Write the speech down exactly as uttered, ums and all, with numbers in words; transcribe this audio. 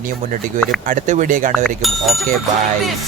ഇനിയും മുന്നോട്ടേക്ക് വരും. അടുത്ത വീഡിയോ കാണുന്നവരേക്കും ഓക്കെ, ബൈ.